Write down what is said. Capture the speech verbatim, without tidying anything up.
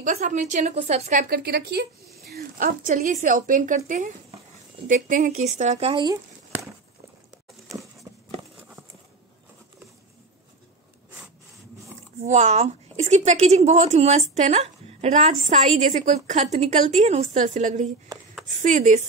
बस आप मेरे चैनल को सब्सक्राइब करके रखिए। अब चलिए इसे ओपन करते हैं, देखते हैं किस तरह का है ये। वाह, इसकी पैकेजिंग बहुत ही मस्त है ना, राजशाही जैसे कोई खत निकलती है ना उस तरह से लग रही है। See this.